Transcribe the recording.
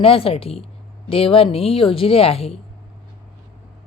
होण्यासाठी देवांनी योजिले आहे.